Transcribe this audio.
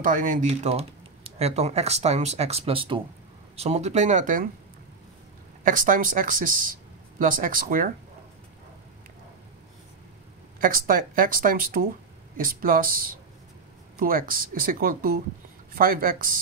Tayo ngayon dito, itong x times x plus 2. So multiply natin. X times x is plus x square. X times 2 is plus 2x is equal to 5x.